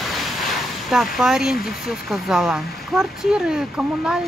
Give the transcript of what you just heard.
Так, по аренде все сказала. Квартиры коммунальные.